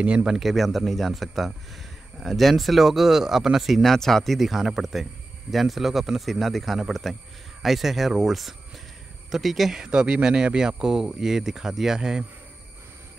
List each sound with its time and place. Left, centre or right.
0.0 s speech: centre
0.4 s speech: centre